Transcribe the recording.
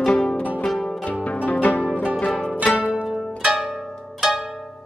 (no speech)